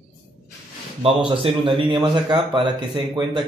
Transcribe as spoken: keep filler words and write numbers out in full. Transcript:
Vamos a hacer una línea más acá para que se den cuenta.